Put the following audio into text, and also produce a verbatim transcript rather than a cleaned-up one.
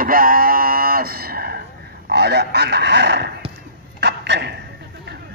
Belas ada Anhar kapten.